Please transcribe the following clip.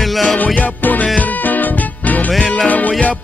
La voy a poner, yo me la voy a